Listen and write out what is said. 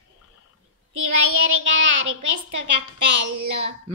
Ti voglio regalare questo cappello.